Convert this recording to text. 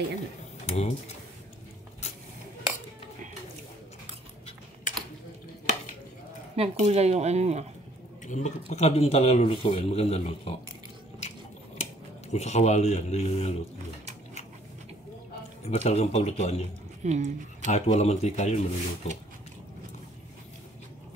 Ano? Hmm? Nagkulay yung ano niya. Pagka doon talaga lulutuin, maganda luto. Kung sa kawali yan, hindi ganyan luto yan. Iba talagang paglutuan niya. Kahit wala mantika yun, maluluto.